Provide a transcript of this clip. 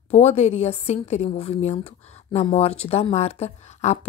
Poderia sim ter envolvimento na morte da Marta.